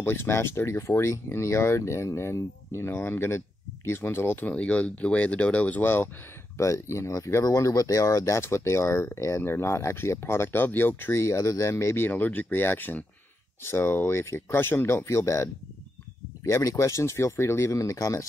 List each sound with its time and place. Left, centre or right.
0.0 s speech: left
4.5 s speech: centre
6.6 s speech: left
12.1 s speech: left
15.0 s speech: left